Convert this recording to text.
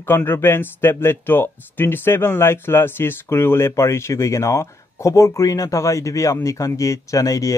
Contraband tablet to 27 lakhs la seize kuribole parishe koi kena khobor kurina thaka etu bi apni khan ke janai di.